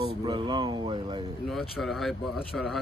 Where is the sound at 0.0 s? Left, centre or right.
Centre.